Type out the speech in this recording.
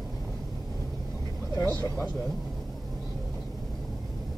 Não, tá pagando.